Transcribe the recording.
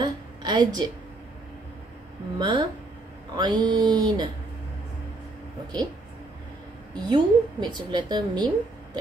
Aj, ma, ain. Okay. U meets with letter mim.